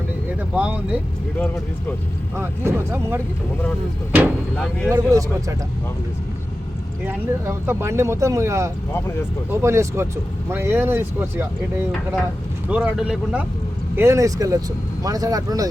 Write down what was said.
అయితే బాగుంది. ఈ డోర్ కూడా తీసుకోవచ్చు. తీసుకోవచ్చా ముంగడికి? ముందర కూడా తీసుకోవచ్చు. ముంగడి కూడా తీసుకోవచ్చట. ఓపెన్ చేసుకోవచ్చు. ఈ అన్ని మొత్తం బండి మొత్తం ఇక ఓపెన్ చేసుకోవచ్చు. ఓపెన్ చేసుకోవచ్చు. మనం ఏదైనా తీసుకోవచ్చు. ఇక ఇటు ఇక్కడ డోర్ అడ్డు లేకుండా ఏదైనా తీసుకెళ్ళచ్చు. మన సైడ్ అట్లున్నది.